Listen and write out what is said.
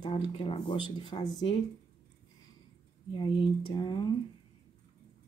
Que ela gosta de fazer. E aí, então.